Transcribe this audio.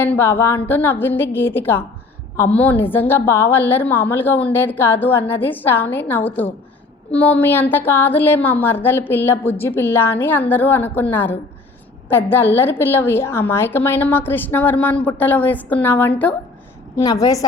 బావా అంటూ నవ్వింది గీతిక. అమ్మో నిజంగా బావ అల్లరి మామూలుగా ఉండేది కాదు అన్నది శ్రావణి నవ్వుతూ. అమ్మో మీ అంత కాదులే మా మరదలి పిల్ల బుజ్జి పిల్ల అని అందరూ అనుకున్నారు. పెద్ద అల్లరి పిల్లవి, అమాయకమైన మా కృష్ణవర్మను బుట్టలో వేసుకున్నావంటూ నవ్వేశారు.